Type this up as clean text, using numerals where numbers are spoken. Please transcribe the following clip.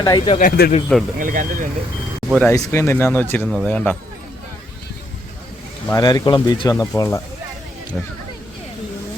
ഐറ്റമൊക്കെ ഇട്ടിട്ടുണ്ട്. നിങ്ങൾ കണ്ടിട്ടുണ്ട്. ഇപ്പോൾ ഒരു ഐസ്ക്രീം തിന്നാന്ന് വെച്ചിരുന്നത് കണ്ടോ, മാരാരിക്കുളം ബീച്ച് വന്നപ്പോൾ ഉള്ള.